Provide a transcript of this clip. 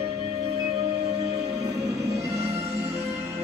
(no speech)